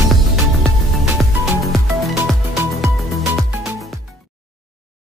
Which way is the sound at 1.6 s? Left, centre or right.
Centre.